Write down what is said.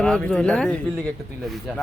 না? জিপির লিগে একটা তুইলা দি যা।